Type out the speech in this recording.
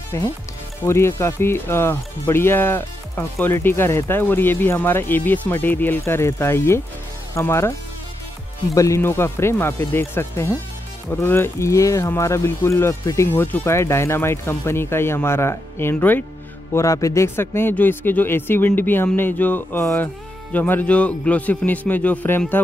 हैं और ये काफ़ी बढ़िया क्वालिटी का रहता है। और ये भी हमारा ABS material का रहता है। ये हमारा बलेनो का फ्रेम आप ये देख सकते हैं। और ये हमारा बिल्कुल फिटिंग हो चुका है डायनामाइट कंपनी का ये हमारा एंड्रॉयड। और आप ये देख सकते हैं जो इसके जो AC wind भी हमने जो हमारे जो ग्लोसी फिनिश में जो फ्रेम था।